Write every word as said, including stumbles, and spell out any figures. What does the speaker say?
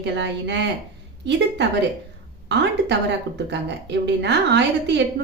கலாயின. இது தவறு. ஆண்டு தவறாக கொடுத்துருக்காங்க. எப்படின்னா ஆயிரத்தி எட்நூத்தி.